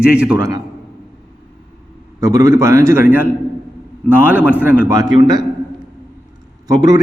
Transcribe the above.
വിജയിച്ച് തുടങ്ങാം. ഫെബ്രുവരി 15 കഴിഞ്ഞാൽ 4 മത്സരങ്ങൾ ബാക്കിയുണ്ട്. ഫെബ്രുവരി.